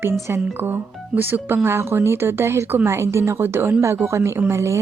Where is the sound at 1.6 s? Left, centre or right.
Right.